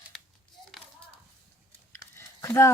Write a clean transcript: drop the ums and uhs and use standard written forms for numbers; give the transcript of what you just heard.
그 다음.